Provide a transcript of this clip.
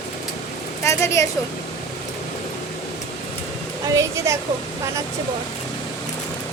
তাড়াতাড়ি আসো। আর এই যে দেখো বানাচ্ছে বর।